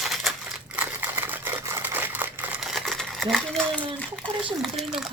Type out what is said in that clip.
여기는 초콜릿이 묻어있는.